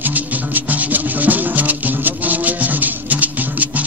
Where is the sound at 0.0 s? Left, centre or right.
Right.